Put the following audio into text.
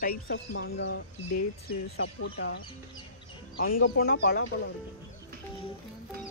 Types of மாங்காய், dates, சப்போட்டா. அங்கே போனால் பலாப்பழம் இருக்கும்.